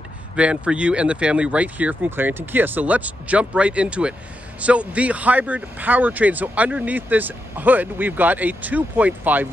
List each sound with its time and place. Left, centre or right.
0.4 s a man's voice: centre